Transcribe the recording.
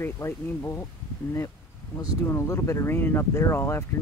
Great lightning bolt, and it was doing a little bit of raining up there all afternoon.